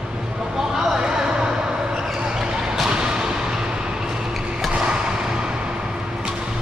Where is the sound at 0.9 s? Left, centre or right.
Centre.